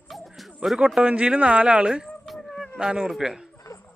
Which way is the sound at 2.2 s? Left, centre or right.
Centre.